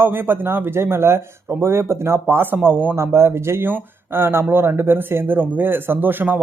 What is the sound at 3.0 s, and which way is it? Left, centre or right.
Speech, right.